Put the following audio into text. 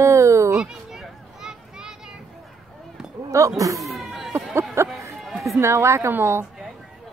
Oh. Oh. It's not whack-a-mole.